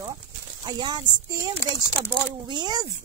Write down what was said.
Ayan, steamed vegetable with